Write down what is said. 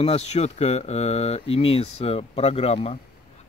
У нас четко имеется программа.